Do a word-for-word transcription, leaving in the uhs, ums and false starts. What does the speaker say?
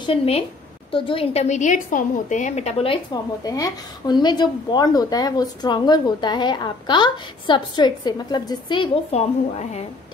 में तो जो इंटरमीडिएट फॉर्म होते हैं, मेटाबोलाइट्स फॉर्म होते हैं, उनमें जो बॉन्ड होता है वो स्ट्रॉन्गर होता है आपका सबस्ट्रेट से, मतलब जिससे वो फॉर्म हुआ है।